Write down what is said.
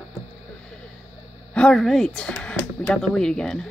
Alright, we got the lead again.